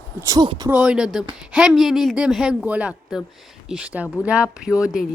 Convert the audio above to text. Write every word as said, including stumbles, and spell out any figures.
Çok pro oynadım. Hem yenildim hem gol attım. İşte bu ne yapıyor Deniz.